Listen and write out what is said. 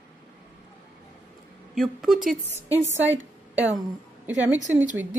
You put it inside, if you're mixing it with